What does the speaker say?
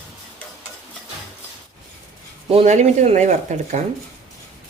3-4 minute നന്നായി വറുത്തെടുക്കാം.